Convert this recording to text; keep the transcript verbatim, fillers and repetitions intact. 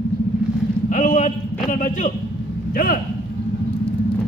Haluan kanan maju. Jalan.